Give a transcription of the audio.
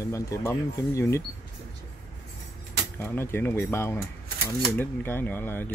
Anh chị bấm phím unit. Đó, nó chuyển được bị bao này, bấm unit cái nữa là.